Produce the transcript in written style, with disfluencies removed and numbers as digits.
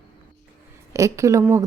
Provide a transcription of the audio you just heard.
1 kilo मूग.